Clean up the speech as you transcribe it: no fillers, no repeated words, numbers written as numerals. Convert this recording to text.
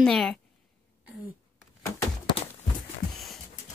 There.